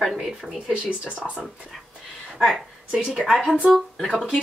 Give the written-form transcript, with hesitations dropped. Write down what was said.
Friend made for me because she's just awesome. Alright, so you take your eye pencil and a couple Q.